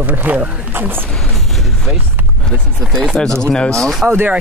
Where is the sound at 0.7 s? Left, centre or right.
Right.